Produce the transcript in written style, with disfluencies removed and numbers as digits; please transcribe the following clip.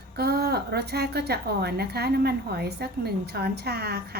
ก็รสชาติก็จะอ่อนนะคะ น้ำมันหอยสัก1ช้อนชาค่ะ